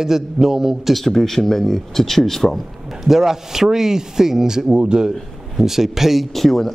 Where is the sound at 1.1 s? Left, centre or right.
Centre.